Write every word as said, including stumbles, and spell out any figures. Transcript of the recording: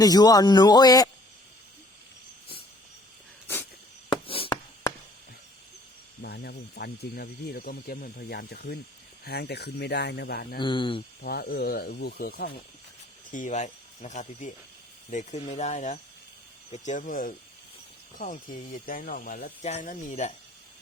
อยู่อ่ะหนูเอ๊ะ มาเนี่ยผมฟันจริงนะพี่ๆแล้วก็เมื่อกี้เหมือนพยายามจะขึ้นห้างแต่ขึ้นไม่ได้นะบาสนะ อืม เพราะว่าเออบูเขือข้อง ทีไว้นะครับพี่ๆเด็กขึ้นไม่ได้นะ ก็เจอเมื่อ ข้องทีอย่าใจนอกมาแล้วแจ้งนั่นนี่แหละ